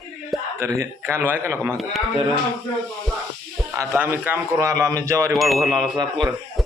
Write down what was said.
तर हे काल ऐकायला का मागं? तर आता आम्ही काम करून आलो, आम्ही ज्वारी वाळू घालून आलो सुद्धा पोरं.